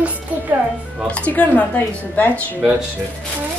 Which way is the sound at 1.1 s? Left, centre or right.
Left.